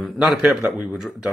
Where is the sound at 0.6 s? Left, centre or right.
Centre.